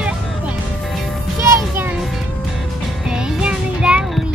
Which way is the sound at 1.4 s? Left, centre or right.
Centre.